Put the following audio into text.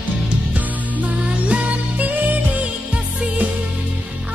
Malam ini kasih.